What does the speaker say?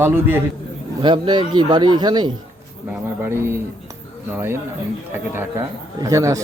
বালু দিয়ে। ভাই, আপনি কি বাড়ি এখানেই? না, আমার বাড়ি নড়াইল, আমি থাকি ঢাকা। এখানে।